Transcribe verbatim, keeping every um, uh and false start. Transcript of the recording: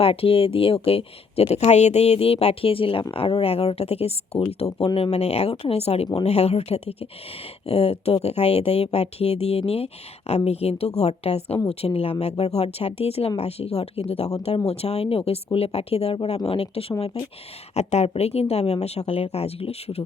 পাঠিয়ে দিয়ে ওকে যেহেতু খাইয়ে দাইয়ে দিয়েই পাঠিয়েছিলাম। আর ওর এগারোটা থেকে স্কুল, তো পনেরো মানে এগারোটা নয় সরি পৌনে এগারোটা থেকে, তো ওকে খাইয়ে দাইয়ে পাঠিয়ে দিয়ে নিয়ে আমি কিন্তু ঘরটা আজকে মুছে নিলাম। একবার ঘর ঝাড় দিয়েছিলাম বাসি ঘর, কিন্তু তখন তো আর মোছা হয়নি। ওকে স্কুলে পাঠিয়ে দেওয়ার পর আমি অনেকটা সময় পাই, আর তারপরেই কিন্তু আমি আমার সকালের কাজগুলো শুরু।